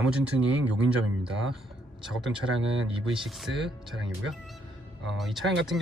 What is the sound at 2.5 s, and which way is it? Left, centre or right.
Speech, right.